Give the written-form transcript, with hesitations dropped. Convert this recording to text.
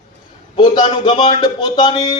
પોતાનું ઘમંડ, પોતાની